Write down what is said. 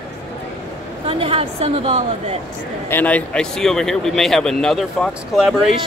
Fun to have some of all of it. And I see over here we may have another Fox collaboration.